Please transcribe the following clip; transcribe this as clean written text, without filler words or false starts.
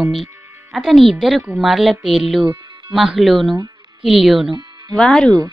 అతని ఇద్దరు కుమారుల పేర్లు మహ్లోను, కిల్యోను. వారు